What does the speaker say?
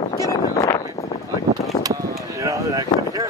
Get in there. Like, you know, and I couldn't hear.